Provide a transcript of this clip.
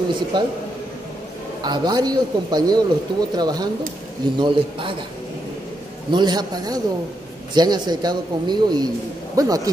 Municipal, a varios compañeros los estuvo trabajando y no les paga, no les ha pagado. Se han acercado conmigo y bueno, aquí.